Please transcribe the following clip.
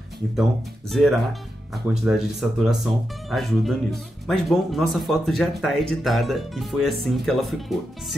Então, zerar a quantidade de saturação ajuda nisso. Mas bom, nossa foto já está editada e foi assim que ela ficou. Se